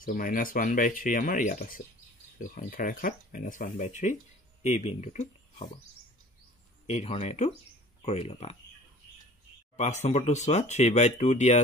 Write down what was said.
চ' -1/3 আমাৰ ইয়াত আছে। চ' সংখ্যা ৰেখাত -1/3 এই বিন্দুটোত হ'ব। এই ধৰণে এইটো কৰি ল'বা। 5 নম্বৰটো চোৱা, 3/2 দিয়া।